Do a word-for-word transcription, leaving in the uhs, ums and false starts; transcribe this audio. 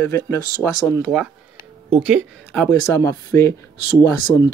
vingt-neuf soixante-trois. Ok, apre sa m ap fè soixante.